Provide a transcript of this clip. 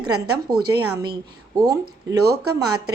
గ్రంథం పూజయామి. ఓం లోకమాత్రే.